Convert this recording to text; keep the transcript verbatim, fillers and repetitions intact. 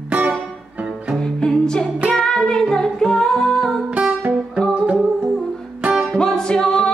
And you got me like, oh, oh, once you.